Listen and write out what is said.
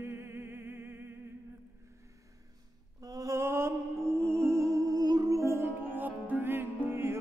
Amour, on doit bénir.